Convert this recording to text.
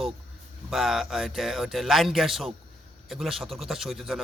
হোক বা ওইটা লাইন গ্যাস হোক, এগুলো সতর্কতার সহিত যেন।